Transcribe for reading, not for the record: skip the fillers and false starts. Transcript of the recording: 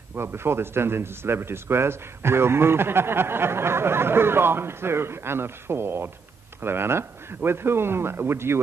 Well, before this turns into Celebrity Squares, we'll move on to Anna Ford. Hello, Anna. With whom would you